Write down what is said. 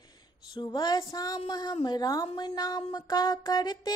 सुबह शाम हम राम नाम का करते।